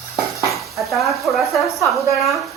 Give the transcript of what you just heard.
आता थोडासा साबुदाणा.